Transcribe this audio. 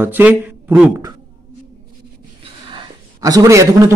হচ্ছে প্রুভড। আশা করি এতক্ষণে।